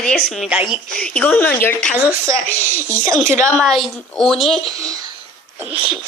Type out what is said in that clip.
드리겠습니다. 이거는 15살 이상 드라마이오니.